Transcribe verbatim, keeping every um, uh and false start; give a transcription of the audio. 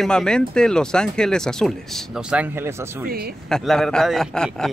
Últimamente Los Ángeles Azules. Los Ángeles Azules. Sí. La verdad es que